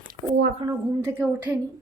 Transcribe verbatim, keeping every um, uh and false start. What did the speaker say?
ও এখনও ঘুম থেকে ওঠেনি।